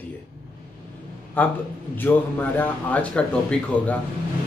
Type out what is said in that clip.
है। अब जो हमारा आज का टॉपिक होगा।